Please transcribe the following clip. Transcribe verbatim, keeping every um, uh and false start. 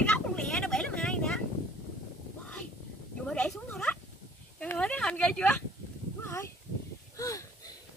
Gốc luôn nè, nó bể làm hai nè. Ôi, vừa mới để xuống thôi đó. Trời ơi, thấy hình ghê chưa? Đúng rồi.